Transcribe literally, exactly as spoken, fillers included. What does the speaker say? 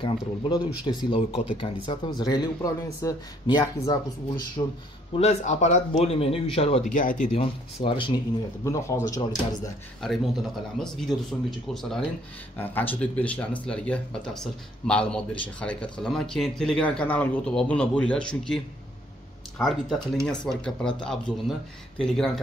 Контроль bo'ladi, uchta силовой katta kondensatorimiz, реле управления si, мягкий запуск bo'lishi uchun. Xullas, apparat более-менее uy sharoitiga aytadigan сварочный invertor. Buni hozir chiroyli tarzda remontini qilamiz. Videoni so'nggacha ko'rsalaring, qancha tok berishlarini sizlarga batafsil ma'lumot berishga harakat qilaman. Keyin Telegram kanalimga o'tib obuna bo'linglar, chunki har bitta qilingan svarka apparati обзор ini Telegram.